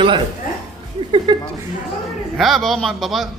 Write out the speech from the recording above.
হ্যাঁ বাবা, মা বাবা।